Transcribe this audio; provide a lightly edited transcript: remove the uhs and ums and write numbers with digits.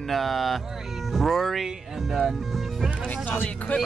Rory and